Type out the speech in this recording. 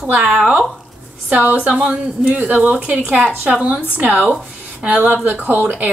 Plow. So someone knew the little kitty cat shoveling snow, and I love the cold air.